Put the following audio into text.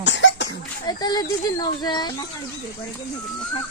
তাহলে দিদি নও যায়।